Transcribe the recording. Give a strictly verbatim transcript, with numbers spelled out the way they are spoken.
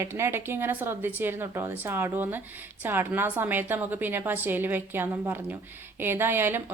ഏട്ടനെ ഇടയ്ക്ക് ഇങ്ങനെ ശ്രദ്ധിച്ചിരുന്നു കേട്ടോ, അത് ചാടുമെന്ന്. ചാടുന്ന ആ സമയത്ത് നമുക്ക് പിന്നെ പശയിൽ വെക്കാമെന്നും പറഞ്ഞു. ഏതായാലും.